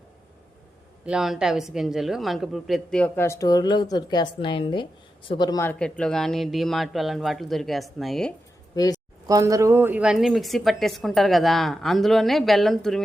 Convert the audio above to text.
ఇలా ఉంటాయి అవిసె గింజలు. మనకి ఇప్పుడు ప్రతి ఒక్క స్టోర్లో దొరికేస్తున్నాయండి. సూపర్ మార్కెట్లో కానీ డీమార్ట్ అలాంటి వాటిలో దొరికేస్తున్నాయి. కొందరు ఇవన్నీ మిక్సీ పట్టేసుకుంటారు కదా, అందులోనే బెల్లం తురిమి.